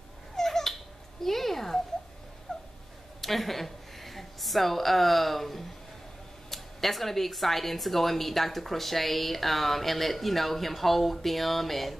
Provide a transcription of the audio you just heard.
Yeah. So that's going to be exciting to go and meet Dr. Crochet and let, you know, him hold them and